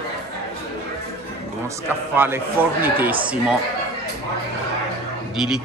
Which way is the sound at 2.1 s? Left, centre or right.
Centre.